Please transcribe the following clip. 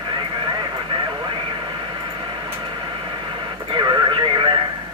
Zigzag with that wave. You ever heard Chicken Man?